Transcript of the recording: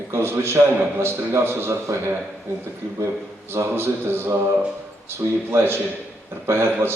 Я кажу, звичайно, настрілявся з РПГ. Він так любив загрузити за свої плечі РПГ.